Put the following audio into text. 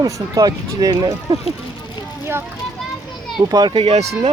Musun takipçilerine? Yok. Bu parka gelsinler.